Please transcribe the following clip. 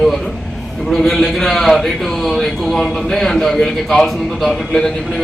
ఇప్పుడు వీళ్ళ దగ్గర రేటు ఎక్కువగా ఉంటుంది అండ్ వీళ్ళకి కావాల్సినంత దొరకట్లేదు అని చెప్పి.